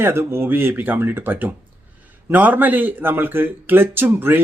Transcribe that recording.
അത് മൂവ് ചെയ്യിപ്പിക്കാൻ വേണ്ടിയിട്ട് പറ്റും. നോർമലി നമ്മൾക്ക് ക്ലച്ചും